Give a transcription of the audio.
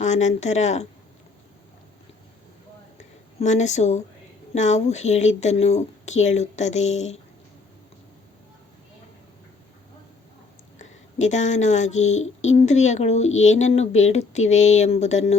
ಆನಂತರ ಮನಸ್ಸು ನಾವು ಹೇಳಿದ್ದನ್ನು ಕೇಳುತ್ತದೆ. ನಿಧಾನವಾಗಿ ಇಂದ್ರಿಯಗಳು ಏನನ್ನು ಬೇಡುತ್ತಿವೆ ಎಂಬುದನ್ನು.